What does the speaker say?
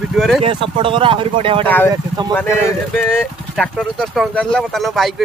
ଭିଡ଼ିଓରେ। ଟିକେ ସପୋର୍ଟ କର, ଆହୁରି ବଢିଆ ବଢିଆ ଭିଡ଼ିଓ ଅଛି, ମାନେ ଏବେ ଟ୍ରାକ୍ଟର ତ ଷ୍ଟଣ୍ଟ ଚାଲିଥିଲା, ବର୍ତ୍ତମାନ ବାଇକ୍।